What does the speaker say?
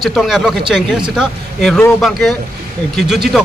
Chetong-etlo kecheng ke seta ero abangke kejutji dok.